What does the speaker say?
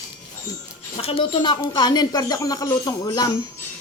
Nakaluto na akong kanin, pero di ako nakalutong ulam.